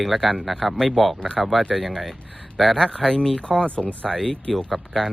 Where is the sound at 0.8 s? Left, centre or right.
Centre.